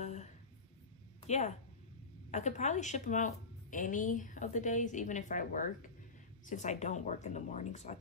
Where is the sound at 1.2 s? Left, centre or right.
Left.